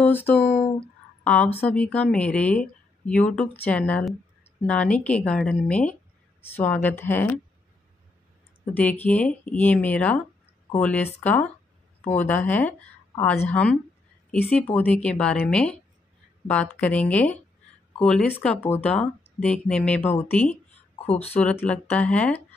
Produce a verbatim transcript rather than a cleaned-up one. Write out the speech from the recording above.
दोस्तों, आप सभी का मेरे यूट्यूब चैनल नानी के गार्डन में स्वागत है। तो देखिए, ये मेरा कोलियस का पौधा है। आज हम इसी पौधे के बारे में बात करेंगे। कोलियस का पौधा देखने में बहुत ही खूबसूरत लगता है।